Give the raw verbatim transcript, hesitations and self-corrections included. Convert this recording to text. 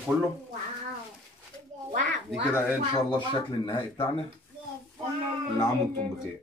كله. دي كده إيه ان شاء الله الشكل النهائي بتاعنا. كل عام وأنتم بخير.